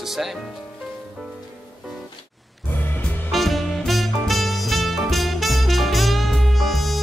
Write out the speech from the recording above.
The same.